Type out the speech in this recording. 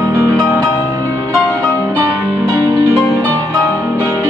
(no speech)